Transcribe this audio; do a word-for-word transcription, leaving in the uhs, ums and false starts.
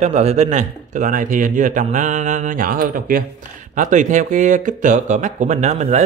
Trong giỏ thủy tinh này, cái loại này thì hình như là trồng nó, nó, nó nhỏ hơn trong kia. Nó tùy theo cái kích thước cỡ mắt của mình đó, mình lấy.